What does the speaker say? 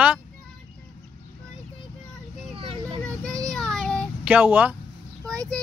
क्या हुआ?